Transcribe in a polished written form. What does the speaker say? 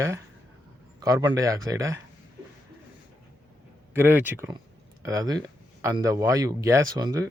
Carbon tie ஆக்சைடை கிரகிச்சிக்கிறோம். அதாவது அந்த வாயு கேஸ் வந்து.